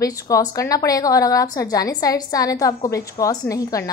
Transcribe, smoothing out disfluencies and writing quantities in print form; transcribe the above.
Bridge cross करना पड़ेगा और अगर आप सुरजानी साइड से आ रहे हैं तो आपको ब्रिज क्रॉस नहीं करना।